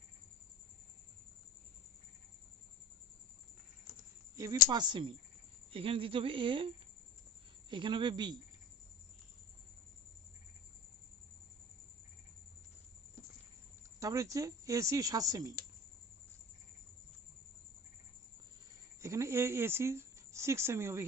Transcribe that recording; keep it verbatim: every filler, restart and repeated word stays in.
AB পাঁচ semi, এখানে দিতে হবে এ, এখানে হবে বি। তারপরে হচ্ছে এসি সাত সেমি, এখানে এ AC six semi হবে।